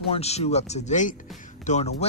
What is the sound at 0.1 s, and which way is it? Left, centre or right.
A man's voice, left.